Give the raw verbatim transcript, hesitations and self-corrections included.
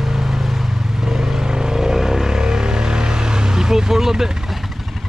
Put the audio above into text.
You pull it forward a little bit.